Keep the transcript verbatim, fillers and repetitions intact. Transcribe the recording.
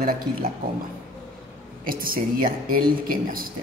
Aquí la coma. Este sería el que me asistente.